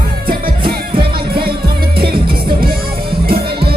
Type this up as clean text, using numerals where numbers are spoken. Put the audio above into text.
Take my team, play my game, I'm the king, kiss the whip. Put a